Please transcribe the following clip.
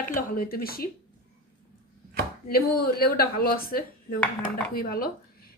কাটলে ভালো হতো বেশি। লেবুটা ভালো আছে, লেবু ঘ্রাণটা খুবই ভালো।